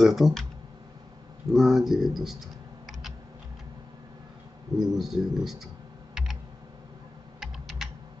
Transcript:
Z на 90. Минус 90.